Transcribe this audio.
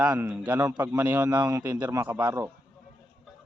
Yan, ganon pagmaneho ng tender mga kabaro.